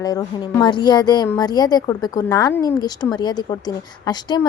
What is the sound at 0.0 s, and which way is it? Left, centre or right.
A woman's voice, centre.